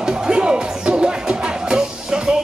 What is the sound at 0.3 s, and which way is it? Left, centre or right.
Music, centre.